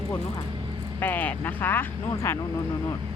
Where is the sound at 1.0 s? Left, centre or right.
Left.